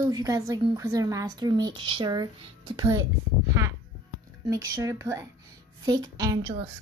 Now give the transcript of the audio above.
If you guys like Inquisitor Master, make sure to put fake Angela.